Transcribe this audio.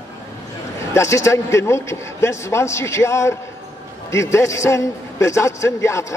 Das ist ein genug, wenn 20 Jahre die Westen besatzen die Afghanistan.